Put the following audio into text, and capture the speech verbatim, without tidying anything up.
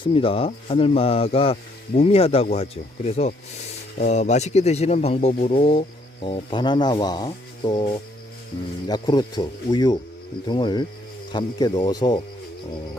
습니다. 하늘마가 무미하다고 하죠. 그래서 어, 맛있게 드시는 방법으로 어, 바나나와 또 음, 야쿠르트, 우유 등을 함께 넣어서 어,